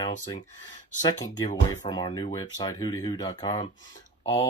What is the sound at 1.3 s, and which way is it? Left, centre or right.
Speech, centre.